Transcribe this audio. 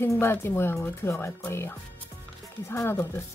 등받이 모양으로 들어갈 거예요. 그래서 하나 넣어줬어요.